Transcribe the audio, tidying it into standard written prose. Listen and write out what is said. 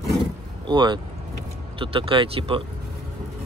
Ой, тут такая типа.